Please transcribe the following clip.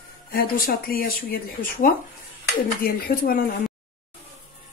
هادو شاط ليا شوية د الحشوه ديال الحوت وأنا نعمر.